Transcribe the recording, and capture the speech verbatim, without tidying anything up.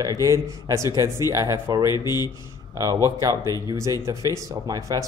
Again, as you can see, I have already uh, worked out the user interface of my fast.